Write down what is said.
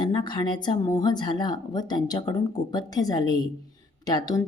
त्यांना खाण्याचा मोह झाला व त्यांच्याकडून कुपथ्य झाले. त्यातून.